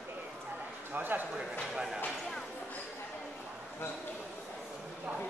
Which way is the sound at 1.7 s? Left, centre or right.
Centre.